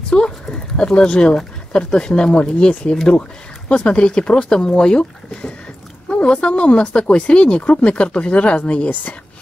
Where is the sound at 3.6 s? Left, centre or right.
Left.